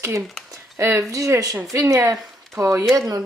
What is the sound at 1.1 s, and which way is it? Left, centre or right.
Speech, right.